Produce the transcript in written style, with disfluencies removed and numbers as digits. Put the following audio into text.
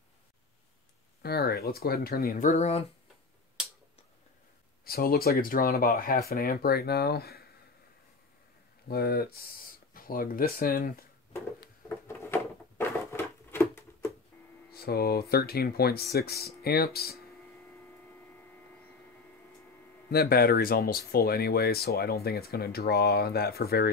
Alright, let's go ahead and turn the inverter on. So it looks like it's drawing about half an amp right now. Let's plug this in. So 13.6 amps. And that battery's almost full anyway, so I don't think it's going to draw that for very